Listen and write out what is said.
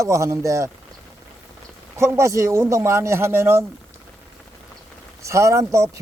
하는데 콩팥이 운동 많이 하면은 사람도.